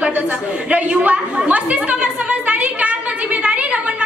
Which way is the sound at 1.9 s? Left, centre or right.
Right.